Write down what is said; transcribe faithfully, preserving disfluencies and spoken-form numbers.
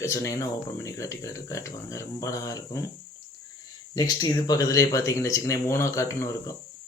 சொன்னீங்கன்னா ஓப்பன் பண்ணி காட்டி காட்டு காட்டுவாங்க. ரொம்ப அழகாக இருக்கும். நெக்ஸ்ட்டு இது பக்கத்துலேயே பார்த்தீங்கன்னு வச்சுக்கோங்களேன், மோனோ காட்டுன்னு இருக்கும்.